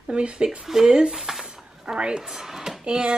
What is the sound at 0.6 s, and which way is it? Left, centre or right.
Speech, centre.